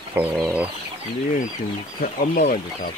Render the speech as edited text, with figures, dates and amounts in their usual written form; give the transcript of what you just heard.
근데 이건 지금 엄마가 이제 다.